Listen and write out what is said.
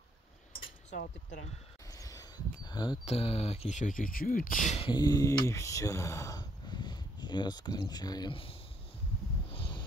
Сагъ дип торам. Вот так, еще чуть-чуть, и все. Сейчас кончаем.